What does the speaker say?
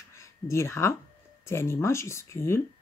نديرها تاني majuscule.